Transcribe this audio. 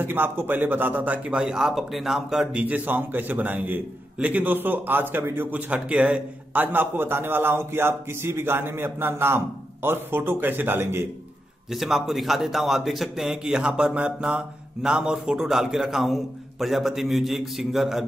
कि मैं आपको पहले बताता था कि भाई आप अपने नाम का डीजे सॉन्ग कैसे बनाएंगे, लेकिन दोस्तों आज का वीडियो कुछ हटके है। आज मैं आपको बताने वाला हूं कि आप किसी भी गाने में अपना नाम और फोटो कैसे डालेंगे। जैसे मैं आपको दिखा देता हूं, आप देख सकते हैं कि यहाँ पर मैं अपना नाम और फोटो डाल के रखा हूं, प्रजापति म्यूजिक सिंगर।